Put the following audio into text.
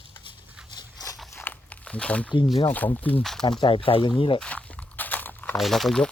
นี่ของจริงพี่น้องของจริงการใส่ใส่อย่างนี้แหละ ใส่แล้วก็ยก